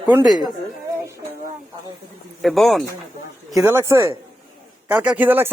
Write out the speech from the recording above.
কোনটি? এ বোন, খিদে লাগছে? কার কার খিদে লাগছে?